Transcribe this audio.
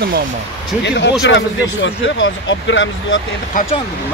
Muammo. Endi olib Chunki bosh kiramiz vazirga deyishyapti, hozir olib kiramiz deyapti. Endi qachon dedim.